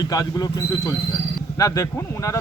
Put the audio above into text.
এই কাজগুলো কিন্তু চলছে। না দেখুন, ওনারা।